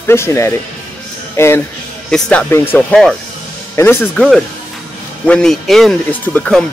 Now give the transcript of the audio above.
Efficient at it, and it stopped being so hard. And this is good when the end is to become